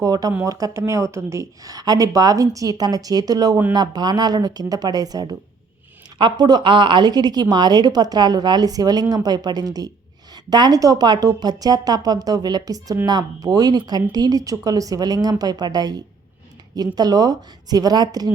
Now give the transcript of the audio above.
పోవటం మూర్ఖత్వమే అవుతుంది అని భావించి తన చేతిలో ఉన్న బాణాలను కింద పడేశాడు. అప్పుడు ఆ అలికిడికి మారేడు పత్రాలు రాలి శివలింగంపై పడింది. దానితో పాటు పశ్చాత్తాపంతో విలపిస్తున్న బోయిని కంటీని చుక్కలు శివలింగంపై పడ్డాయి. ఇంతలో శివరాత్రి.